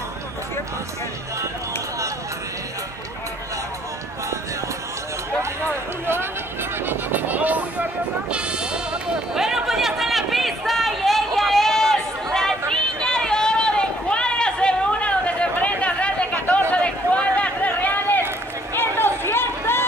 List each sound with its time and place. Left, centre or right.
6.9 s vehicle: right
8.3 s sheep: centre
9.3 s run: centre
16.7 s a sound: centre; by 19.8 s left